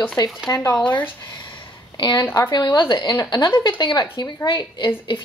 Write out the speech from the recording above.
You'll save $10, and our family loves it. And another good thing about KiwiCrate is if